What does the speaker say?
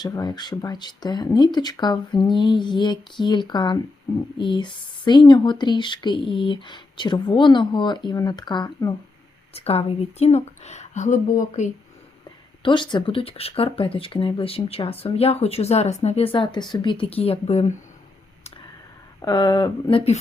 Якщо бачите, ниточка, в ній є кілька і синього трішки, і червоного, і вона така, ну, цікавий відтінок, глибокий. Тож це будуть шкарпеточки найближчим часом. Я хочу зараз нав'язати собі такі, якби.